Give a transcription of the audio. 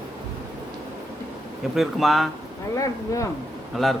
எப்படி இருக்குமா? நல்லா இருக்குது. நல்லா.